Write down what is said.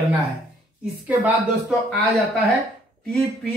करना है। इसके बाद दोस्तों आ जाता है TP।